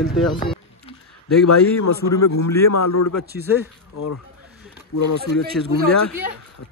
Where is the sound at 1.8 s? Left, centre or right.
Left.